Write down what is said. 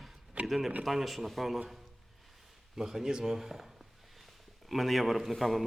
Єдине питання, що, напевно, механізми. Ми не є виробниками.